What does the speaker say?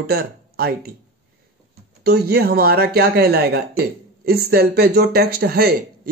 IT। तो ये हमारा क्या कहलाएगा, इस सेल पे जो टेक्स्ट है।